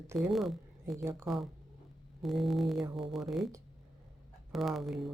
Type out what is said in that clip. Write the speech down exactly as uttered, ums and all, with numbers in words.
Дитина, яка не вміє говорити правильно.